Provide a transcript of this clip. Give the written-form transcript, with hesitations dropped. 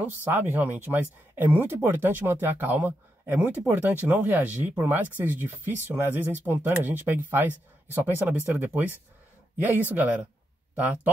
Não sabe realmente, mas é muito importante manter a calma, é muito importante não reagir, por mais que seja difícil, né? Às vezes é espontâneo, a gente pega e faz e só pensa na besteira depois. E é isso, galera, tá?